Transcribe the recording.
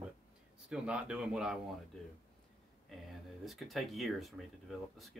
But still not doing what I want to do. And this could take years for me to develop the skill.